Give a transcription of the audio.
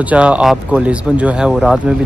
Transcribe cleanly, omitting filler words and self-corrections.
सोचा आपको लिस्बन जो है वो रात में भी।